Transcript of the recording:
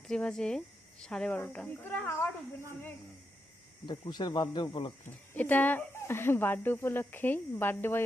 রাত্রি বাজে 12:30। এটা কুশের বার্থডে উপলক্ষে। এটা বার্থডে উপলক্ষেই, বার্থডে বয়।